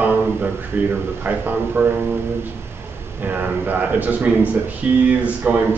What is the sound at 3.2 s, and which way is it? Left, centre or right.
A man's voice, right.